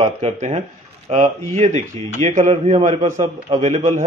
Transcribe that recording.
बात करते हैं। ये देखिए, ये कलर भी हमारे पास अब अवेलेबल है।